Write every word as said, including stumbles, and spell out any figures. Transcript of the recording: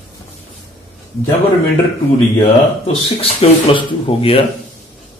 जब reminder to लिया तो six Q plus two हो गया।